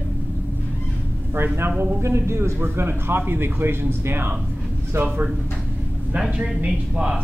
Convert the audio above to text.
All right, now what we're going to do is we're going to copy the equations down. So for nitrate and H+,